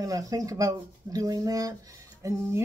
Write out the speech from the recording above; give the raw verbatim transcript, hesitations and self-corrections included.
Gonna think about doing that. And you.